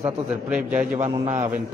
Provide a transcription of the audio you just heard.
Datos del PREP ya llevan una ventaja.